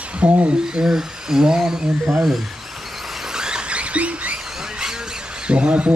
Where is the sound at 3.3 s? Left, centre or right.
Centre.